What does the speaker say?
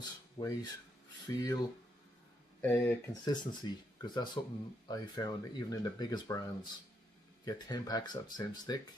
Weight, feel, consistency, because that's something I found even in the biggest brands. You get 10 packs of the same stick.